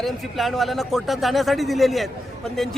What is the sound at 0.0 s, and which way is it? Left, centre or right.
A man's voice, centre.